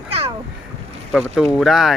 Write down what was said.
เก่า เปิดประตูได้